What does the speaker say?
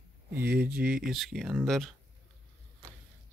ये जी इसके अंदर।